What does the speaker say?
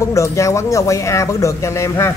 Vẫn được nha, quấn quay A vẫn được nha anh em ha.